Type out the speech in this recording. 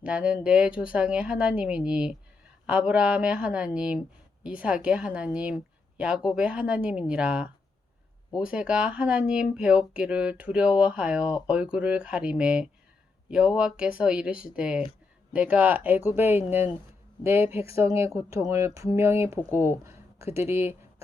나는 네 조상의 하나님이니 아브라함의 하나님, 이삭의 하나님, 야곱의 하나님이니라. 모세가 하나님 뵈옵기를 두려워하여 얼굴을 가리매 여호와께서 이르시되 내가 애굽에 있는 내 백성의 고통을 분명히 보고 그들이